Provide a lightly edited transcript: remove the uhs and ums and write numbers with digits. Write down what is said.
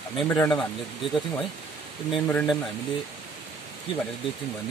Memorandum हामीले दिएको थियौँ है। त्यो मेमोरेन्डम हामीले के भनेर दिएको थियौँ भने।